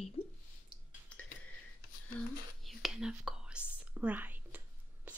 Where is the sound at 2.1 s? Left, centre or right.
Centre.